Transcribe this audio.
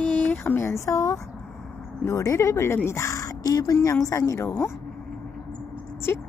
하면서 노래를 부릅니다. 2분 영상으로.